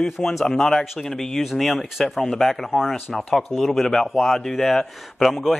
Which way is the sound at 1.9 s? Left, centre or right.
Centre.